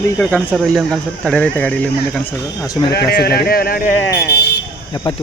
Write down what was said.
ಈ ಕಡೆ ಕಾಣಿಸೋರು, ಇಲ್ಲಿ ಒಂದು ಕಾಣಿಸೋರು ತಡೆ ರೈತ ಗಾಡಿ. ಇಲ್ಲಿ ಮುಂದೆ ಕಾಣಿಸೋದು ಹಸು ಮೇಲೆ ಕ್ಲಾಸಿಕ್ ಗಾಡಿ. 70.